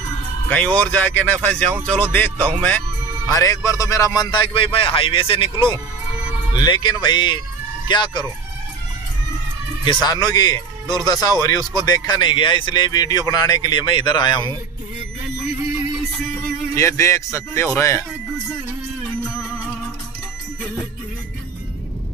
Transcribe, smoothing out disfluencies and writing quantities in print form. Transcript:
कहीं और जाके न फंस जाऊं। चलो देखता हूं मैं। और एक बार तो मेरा मन था कि भाई मैं हाईवे से निकलूं, लेकिन भाई क्या करूं, किसानों की दुर्दशा हो रही उसको देखा नहीं गया, इसलिए वीडियो बनाने के लिए मैं इधर आया हूँ। ये देख सकते हो रहे हैं।